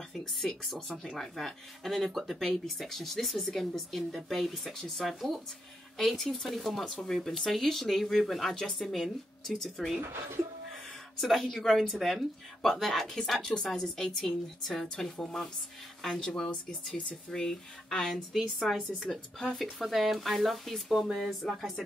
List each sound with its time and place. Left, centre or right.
0.3 s speech: centre
8.8 s speech: centre
11.1 s speech: centre
16.2 s speech: left; by 21.7 s centre